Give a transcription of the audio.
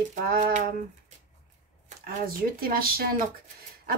Pas à zioter ma chaîne. Donc,